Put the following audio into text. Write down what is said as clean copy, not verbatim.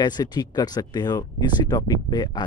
कैसे ठीक कर सकते हो, इसी टॉपिक पे आज।